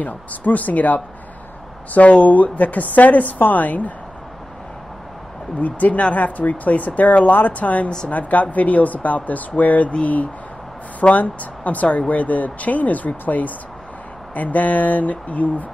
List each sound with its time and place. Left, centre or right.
0.0 s a woman's voice: left
2.0 s a woman's voice: left
5.6 s a woman's voice: left
11.0 s a woman's voice: left